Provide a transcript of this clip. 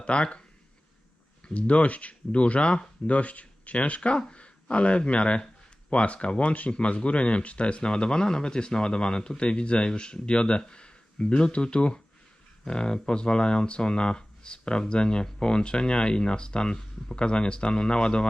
Tak. Dość duża, dość ciężka, ale w miarę płaska. Włącznik ma z góry, nie wiem, czy ta jest naładowana, nawet jest naładowana. Tutaj widzę już diodę Bluetoothu pozwalającą na sprawdzenie połączenia i na pokazanie stanu naładowania.